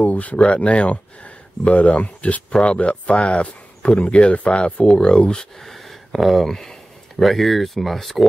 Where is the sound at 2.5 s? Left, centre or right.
Left.